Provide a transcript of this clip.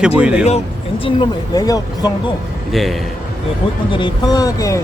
보이네요. 엔진룸 레이아웃 구성도 네. 네, 고객분들이 편하게.